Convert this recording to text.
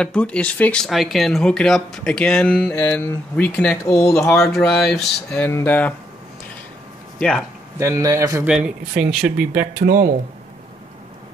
Boot is fixed, I can hook it up again and reconnect all the hard drives, and yeah, then everything should be back to normal.